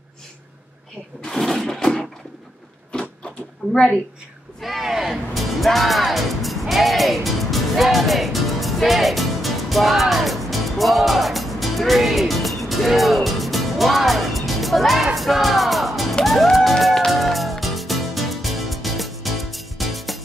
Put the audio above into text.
Okay. I'm ready. 10, 9, 8, 7, 6, 5, 4, 3, 2, 1. Blast off!